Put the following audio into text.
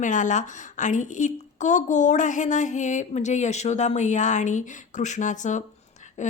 मिळाला. आणि इतकं गोड आहे ना हे, म्हणजे यशोदा मैया आणि कृष्णाचं.